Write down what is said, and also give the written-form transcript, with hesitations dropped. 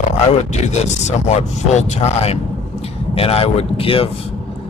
I would do this somewhat full time, and I would give